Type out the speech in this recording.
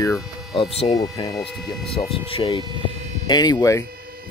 Of solar panels to get myself some shade. Anyway,